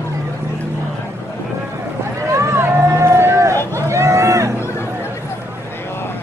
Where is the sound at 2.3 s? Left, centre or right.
Right.